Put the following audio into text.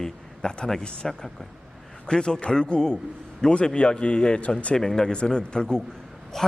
나타나기 시작할 거예요. 그래서 결국 요셉 이야기의 전체 맥락에서는 결국